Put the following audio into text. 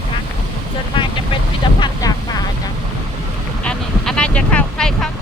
ค่ะส่วนมากจะเป็นผลิตภัณฑ์จากป่าจ้ะ อันนี้อันน่าจะเข้าใครเข้า